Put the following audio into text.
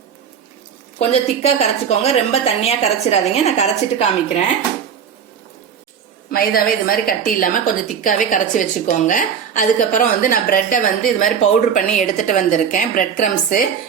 கொஞ்சம் திக்கா கரைச்சிக்கோங்க, ரொம்ப தண்ணியா கரைச்சிடாதீங்க. நான் கரைச்சிட்டு காமிக்கிறேன். மைதாவே இது மாதிரி கட்டி இல்லாம கொஞ்சம் திக்காவே கரைச்சி வச்சுக்கோங்க. அதுக்கப்புறம் வந்து நான் பிரெட்டை வந்து இது மாதிரி பவுடர் பண்ணி எடுத்துட்டு வந்திருக்கேன். Bread crumbs.